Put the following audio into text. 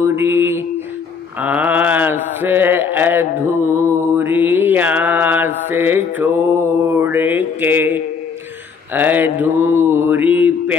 आस अधूरी आस छोड़ के, अधूरी।